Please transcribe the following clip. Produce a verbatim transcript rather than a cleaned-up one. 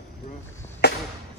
Bro.